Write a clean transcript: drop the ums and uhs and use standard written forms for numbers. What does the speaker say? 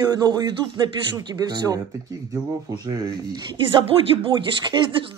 Новый YouTube напишу тебе все. Таких делов уже и... И за боди-бодишка.